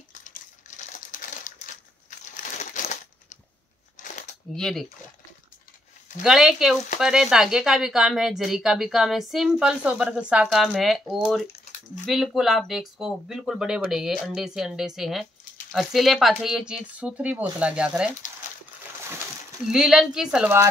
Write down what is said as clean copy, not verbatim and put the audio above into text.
ये देखो, गले के ऊपर है धागे का भी काम है, जरी का भी काम है, सिंपल सोबर सा काम है। और बिल्कुल आप देख सको, बिल्कुल बड़े बड़े ये अंडे से अंडे से हैं। और सिले पाछे ये चीज सुथरी बहुत लाग्या करे। लीलन की सलवार।